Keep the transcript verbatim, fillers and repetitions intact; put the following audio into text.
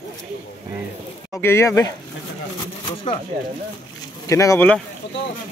Okay, ये बे। कितना का बोला?